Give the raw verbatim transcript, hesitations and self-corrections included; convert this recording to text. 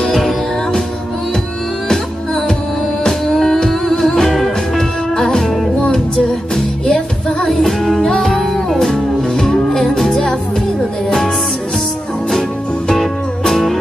Mm-hmm. I wonder if I know, and I feel it's snow.